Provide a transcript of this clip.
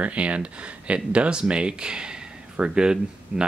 And it does make for good,